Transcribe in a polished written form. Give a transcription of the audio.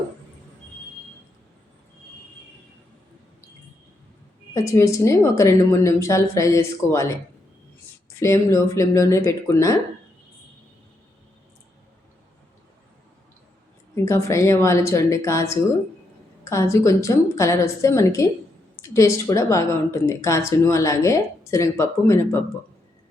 పచ్చిమిర్చిని ఒక 2-3 నిమిషాలు ఫ్రై చేసుకోవాలి. ఫ్లేమ్లోనే పెట్టుకున్నా. ఇంకా ఫ్రై అవ్వాలి చూడండి. కాజు కొంచెం కలర్ వస్తే మనకి టేస్ట్ కూడా బాగా ఉంటుంది. కాజును అలాగే శనగపప్పు, మినపప్పు.